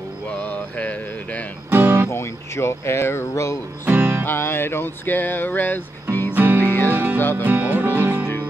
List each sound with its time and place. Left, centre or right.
0.5 s mantra: left
1.7 s music: right
2.0 s speech: left
3.8 s speech: right
4.3 s music: left
6.3 s music: right
6.6 s music: left
6.9 s music: right
7.2 s music: left
7.4 s music: right